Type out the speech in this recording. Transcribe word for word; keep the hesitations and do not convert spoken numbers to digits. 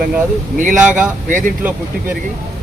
కాదు, మీలాగా పేదింట్లో పుట్టి పెరిగి.